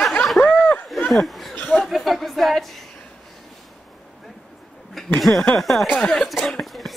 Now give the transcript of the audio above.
What the fuck was that?